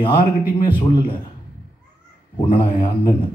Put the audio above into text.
யாருக்கிட்டையுமே சொல்லலை உன்னை நான் என் அண்ணன்னு.